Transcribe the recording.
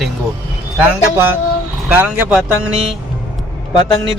ટીંગુ, કારણ કે પતંગની.